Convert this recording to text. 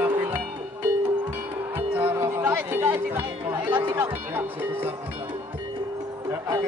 Acara malam ini yang sebesar-besarnya. Dan